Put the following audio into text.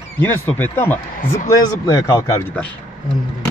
Yine stop etti ama zıplaya zıplaya kalkar gider. Anladım.